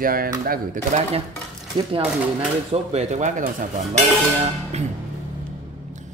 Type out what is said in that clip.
Em đã gửi tới các bác nhé. Tiếp theo thì nay bên shop về cho các bác cái dòng sản phẩm đó là cái.